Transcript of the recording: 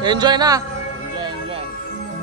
Enjoy ना.